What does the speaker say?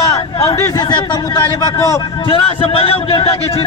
او ډي سي صاحب ته مطالبه کوم چې راشه په یو ګنټه کې چې.